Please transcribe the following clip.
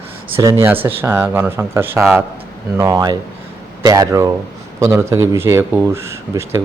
শ্রেণী আছে গণসংখ্যা 7, 9, 13, 15 থেকে 20 21, 20 থেকে।